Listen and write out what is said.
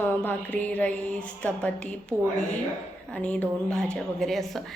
भाकरी, राईस, चपाती, पोळी आणि दोन भाज्या वगैरे असं.